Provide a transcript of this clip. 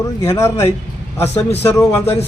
करून घेणार नाहीत असं मी सर्व वंजारी.